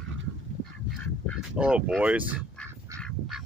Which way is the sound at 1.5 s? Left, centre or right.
Centre.